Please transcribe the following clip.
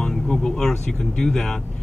On Google Earth, you can do that.